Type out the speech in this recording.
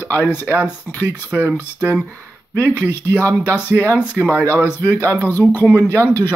Eines ernsten Kriegsfilms, denn wirklich, die haben das hier ernst gemeint, aber es wirkt einfach so komödiantisch.